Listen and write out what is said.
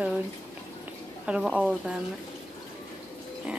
Out of all of them.